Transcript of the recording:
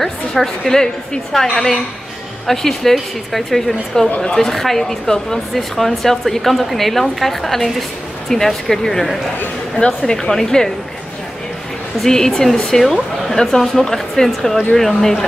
Het is hartstikke leuk. Het is niet saai. Alleen als je iets leuks ziet, kan je het sowieso niet kopen. Dus ga je het niet kopen, want het is gewoon hetzelfde. Je kan het ook in Nederland krijgen, alleen het is 10.000 keer duurder. En dat vind ik gewoon niet leuk. Dan zie je iets in de sale en dat is dan alsnog echt €20 duurder dan in Nederland.